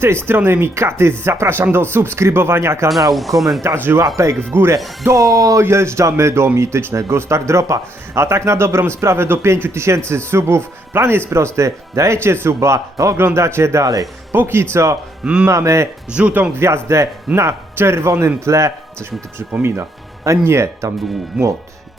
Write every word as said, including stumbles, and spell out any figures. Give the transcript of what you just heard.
Z tej strony Mikaty, zapraszam do subskrybowania kanału, komentarzy, łapek w górę. Dojeżdżamy do mitycznego Stardropa. A tak na dobrą sprawę do pięciu tysięcy subów. Plan jest prosty, dajecie suba, oglądacie dalej. Póki co mamy żółtą gwiazdę na czerwonym tle. Coś mi to przypomina. A nie, tam był młot.